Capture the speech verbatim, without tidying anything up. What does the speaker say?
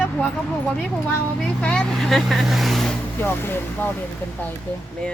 ผัวกับลูกว่ามีผู้ว่าว่ามีแฟน หยอกเล่นเว้าเล่นกันไปเด้ แม่